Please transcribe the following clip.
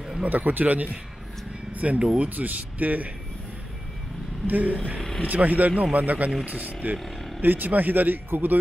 またこちらに線路を移して、で、一番左の真ん中に移して、で、一番左、国道。